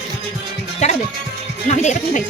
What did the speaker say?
ଚାଟା ଦେ। ନା, আমি এটা তুমি খাইছি।